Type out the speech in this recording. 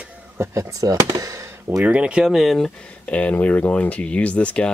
We were going to come in and we were going to use this guy.